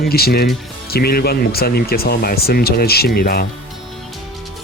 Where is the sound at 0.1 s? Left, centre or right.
Left.